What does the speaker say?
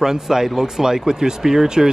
Front side looks like with your Spiriture.